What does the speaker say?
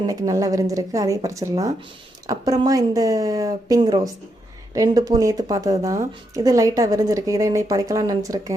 இன்றைக்கி நல்லா விரிஞ்சிருக்கு, அதையும் பறிச்சிடலாம். அப்புறமா இந்த பிங்க் ரோஸ் 2 பூ நேற்று பார்த்தது தான். இது லைட்டாக விரிஞ்சிருக்கு. இதை இன்னைக்கு பறிக்கலாம்னு நினச்சிருக்கேன்.